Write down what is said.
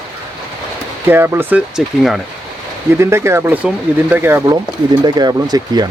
Cables checking ആണ്. ഇതിന്റെ കേബിൾസും ഇതിന്റെ കേബിളും ഇതിന്റെ കേബിളും ചെക്ക് ചെയ്യാണ്.